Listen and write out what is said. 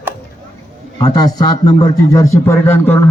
आता 7 नंबरची जर्सी परिधान करून.